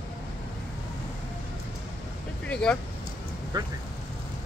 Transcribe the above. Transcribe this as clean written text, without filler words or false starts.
It's pretty good. Perfect.